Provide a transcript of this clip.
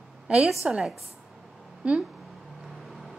É isso, Alex? Hum?